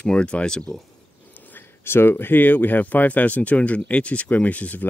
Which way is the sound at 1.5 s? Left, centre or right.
Left.